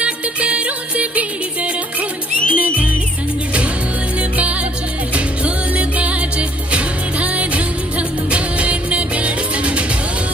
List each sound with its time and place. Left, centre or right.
0.0 s music: right
5.1 s music: right